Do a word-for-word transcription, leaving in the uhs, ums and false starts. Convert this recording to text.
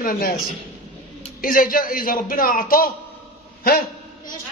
الناس إذا جاء إذا ربنا أعطاه ها.